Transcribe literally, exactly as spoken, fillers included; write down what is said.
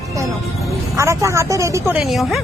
কেন আর একটা হাতে রেডি করে নিও, হ্যাঁ।